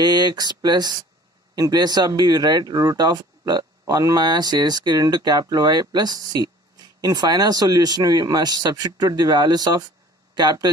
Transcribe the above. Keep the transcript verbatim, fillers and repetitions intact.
Ax plus, in place of b we write root of one minus a square into capital Y plus c. In final solution, we must substitute the values of capital.